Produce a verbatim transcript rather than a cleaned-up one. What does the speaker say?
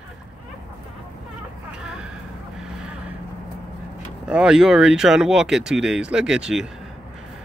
Oh, you're already trying to walk at two days. Look at you.